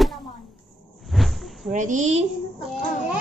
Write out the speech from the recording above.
Ready? Yes.